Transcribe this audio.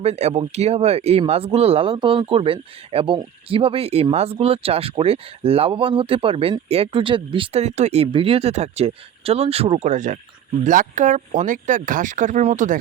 এবং কীভাবে এই মাছগুলো লালন পালন করবেন এবং কীভাবে এই মাছগুলো চাষ করে লাভবান হতে পারবেন, A to Z বিস্তারিত এই ভিডিওতে থাকছে। চলুন শুরু করা যাক। ব্ল্যাক কার্প অনেকটা ঘাস কার্পের মতো।